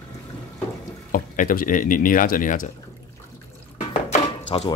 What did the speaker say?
哦，哎，对不起，你拿着，你拿着，操作。